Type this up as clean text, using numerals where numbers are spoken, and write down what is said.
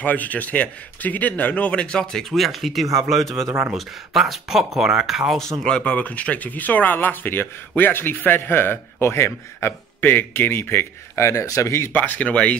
Enclosure just here. Because if you didn't know, Northern Exotics, we actually do have loads of other animals. That's Popcorn, our Carl Sunglow boa constrictor. If you saw our last video, we actually fed her, or him, a big guinea pig. And so he's basking away.